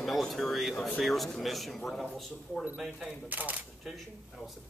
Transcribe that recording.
Military Affairs Commission. That I will support and maintain the Constitution. I will support.